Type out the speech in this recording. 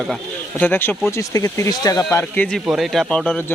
টাকা, অর্থাৎ 125 থেকে 30 টাকা পার কেজি পড়ে। এটা পাউডারের জন্য।